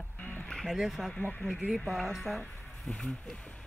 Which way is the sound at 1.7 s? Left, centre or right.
Centre.